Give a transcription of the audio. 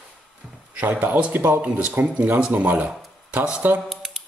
Schalter ausgebaut und es kommt ein ganz normaler Taster.